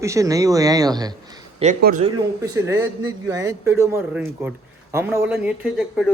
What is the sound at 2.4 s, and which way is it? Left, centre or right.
Speech, centre.